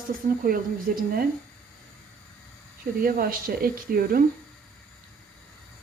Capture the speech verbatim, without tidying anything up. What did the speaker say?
Nişastasını koyalım üzerine. Şöyle yavaşça ekliyorum.